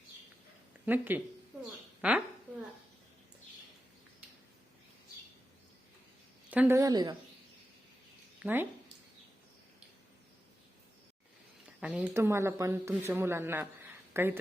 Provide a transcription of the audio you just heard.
नक्की? हा, थंड झाले का नाही? आणि तुम्हाला पण तुमच्या मुलांना काही.